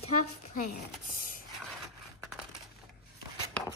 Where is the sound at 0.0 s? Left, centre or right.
Left.